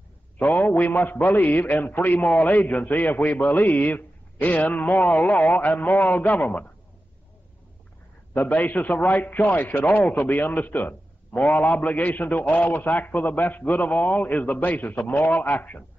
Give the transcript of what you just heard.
So we must believe in free moral agency if we believe in moral law and moral government. The basis of right choice should also be understood. Moral obligation to always act for the best good of all is the basis of moral action.